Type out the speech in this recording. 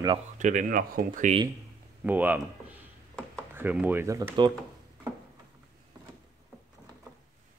Lọc chưa đến lọc không khí, bù ẩm, khử mùi rất là tốt.